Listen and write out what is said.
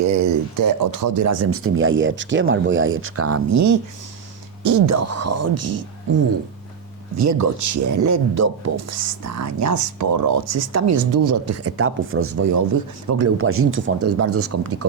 Te odchody razem z tym jajeczkiem albo jajeczkami i dochodzi w jego ciele do powstania sporocyst. Tam jest dużo tych etapów rozwojowych. W ogóle u płazińców on to jest bardzo skomplikowane.